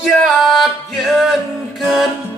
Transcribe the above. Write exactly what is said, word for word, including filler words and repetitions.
ยากเย็นเกิน